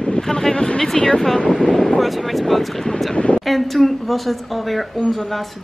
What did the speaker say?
We gaan nog even genieten hiervan voordat we met de boot terug moeten. En toen was het alweer onze laatste